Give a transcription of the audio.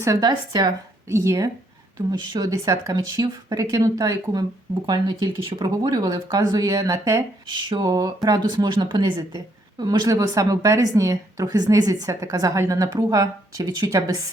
Все вдасться є, тому що десятка мечів перекинута, яку ми буквально тільки що проговорювали, вказує на те, що градус можна понизити. Можливо, саме в березні трохи знизиться така загальна напруга чи відчуття.